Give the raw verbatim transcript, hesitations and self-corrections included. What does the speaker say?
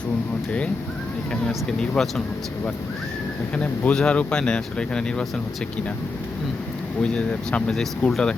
হটে এখানে আজকে নির্বাচন হচ্ছে, বাট এখানে বোঝার উপায় নেই আসলে এখানে নির্বাচন হচ্ছে কিনা। হুম, ওই যে সামনে যে স্কুলটা দেখা।